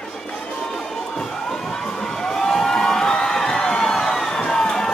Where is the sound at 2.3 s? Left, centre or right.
Centre.